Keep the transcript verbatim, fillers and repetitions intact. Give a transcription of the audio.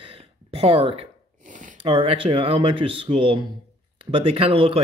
Park, or actually an elementary school, but they kind of look like.